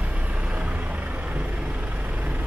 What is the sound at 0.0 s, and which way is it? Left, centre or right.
Vehicle, right.